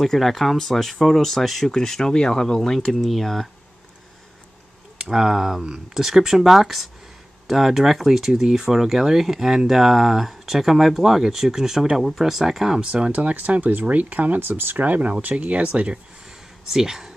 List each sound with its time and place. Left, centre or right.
0.0 s speech: centre
5.1 s speech: centre
13.1 s speech: right
16.7 s speech: centre